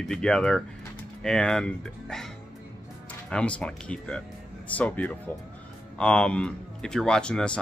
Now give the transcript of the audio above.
Together, and I almost want to keep it. It's so beautiful. If you're watching this,